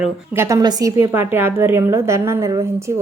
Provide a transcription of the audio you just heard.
గతంలో CPI party ఆధ్వర్యంలో ధర్నా నిర్వహించి.